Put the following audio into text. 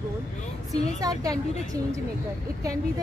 Goal. CSR can be the change maker. It can be the